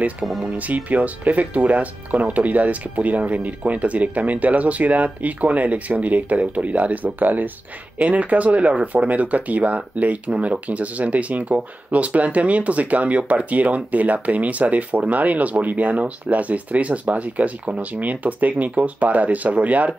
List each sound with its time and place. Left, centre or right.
0.2 s speech: centre
0.6 s speech: right